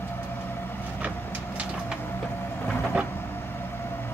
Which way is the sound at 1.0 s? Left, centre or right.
Centre.